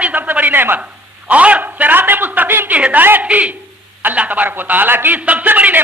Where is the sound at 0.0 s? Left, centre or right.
Right.